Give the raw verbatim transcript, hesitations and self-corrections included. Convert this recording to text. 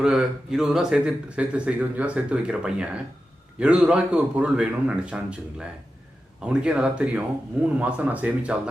ஒரு இருபது ரூபா சேர்த்து சேர்த்து இருபத்தஞ்சு ரூபா சேர்த்து வைக்கிற பையன் எழுபது ரூபாய்க்கு ஒரு பொருள் வேணும்னு நினச்சான்னு வச்சுக்கோங்களேன், அவனுக்கே நல்லா தெரியும், மூணு மாதம் நான் சேமிச்சால்தான்.